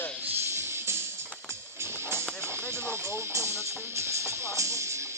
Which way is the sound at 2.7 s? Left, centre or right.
Right.